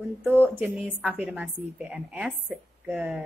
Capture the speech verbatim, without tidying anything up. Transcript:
Untuk jenis afirmasi P N S ke